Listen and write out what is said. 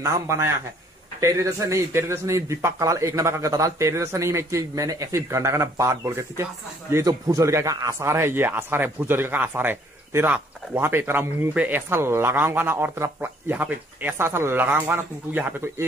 नाम बनाया है। तेरे जैसे नहीं, तेरे जैसे नहीं दीपक कलाल एक नंबर का गद्दार, तेरे जैसे नहीं मैं कि मैंने ऐसे ही गंदा गंदा बात बोल के, ठीक है। ये जो भूजलिका का आसार है, ये आसार है, भूजलिका का आसार है तेरा, वहां पे तेरा मुंह पे ऐसा लगाऊंगा ना और तेरा यहाँ पे ऐसा ऐसा लगाऊंगा ना, तू यहाँ पे तो।